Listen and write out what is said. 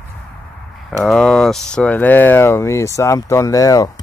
โอ้ สวยแล้ว มีสามต้นแล้ว